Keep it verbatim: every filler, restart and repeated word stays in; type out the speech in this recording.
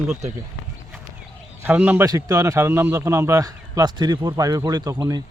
থেকে। সারের নাম ভাই শিখতে হয় না। সারের নাম যখন আমরা class three four ফাইভে পড়ি তখনই।